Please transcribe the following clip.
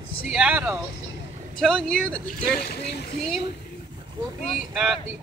Seattle, telling you that the Dirty Green team will be at the